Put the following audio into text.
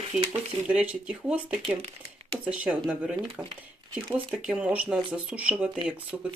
І потім, до речі, ті хвостики, оце ще одна Вероніка, ті хвостики можна засушувати як.